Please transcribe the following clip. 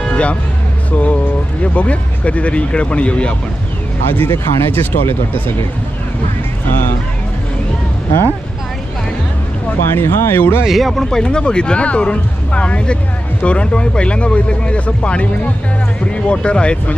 जाम. So ये बघूया, कधीतरी इकडे पण येऊया आपण. आज इथे खाण्याचे स्टॉल आहेत वाटतं सगळे. हां हां, पाणी. हां, एवढं हे आपण पहिल्यांदा बघितलं ना टोरंटो, म्हणजे टोरंटोमध्ये पहिल्यांदा बघितलं की म्हणजे असं पाणी बिणी फ्री वॉटर आहेत म्हणजे.